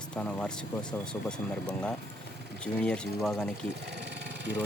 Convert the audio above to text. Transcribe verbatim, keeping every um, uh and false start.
దేవస్థాన వార్షికోత్సవ శుభ సందర్భంగా జూనియర్స్ విభాగానికి ఈరోజు.